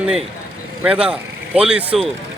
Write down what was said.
మీద పోలీసు.